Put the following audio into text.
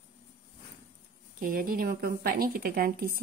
Okey, jadi 54 ni kita ganti.